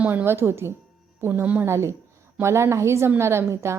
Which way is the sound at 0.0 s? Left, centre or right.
Centre.